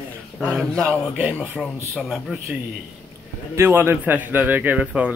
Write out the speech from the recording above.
I am now a Game of Thrones celebrity. Do one impression of a Game of Thrones.